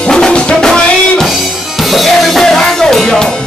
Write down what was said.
Who's to blame? But everywhere I go, y'all.